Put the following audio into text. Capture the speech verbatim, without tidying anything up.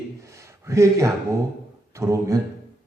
회개하고 돌아오면.